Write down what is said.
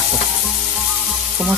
Como